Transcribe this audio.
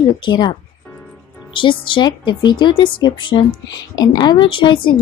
Look it up. Just check the video description and I will try to